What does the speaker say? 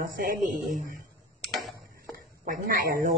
Nó sẽ bị quánh lại ở nồi.